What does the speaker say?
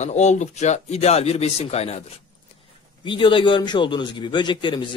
Oldukça ideal bir besin kaynağıdır. Videoda görmüş olduğunuz gibi böceklerimizi